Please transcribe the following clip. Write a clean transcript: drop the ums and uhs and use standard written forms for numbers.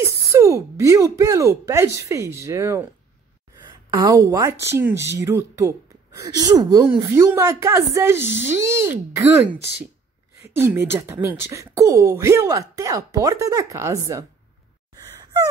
E subiu pelo pé de feijão. Ao atingir o topo, João viu uma casa gigante. Imediatamente correu até a porta da casa.